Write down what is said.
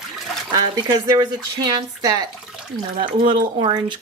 Because there was a chance that, you know, that little orange